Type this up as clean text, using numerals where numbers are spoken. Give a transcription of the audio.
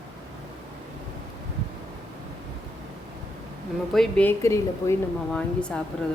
நம்ம போய் பேக்கரியில் போய் நம்ம வாங்கி சாப்பிட்றத.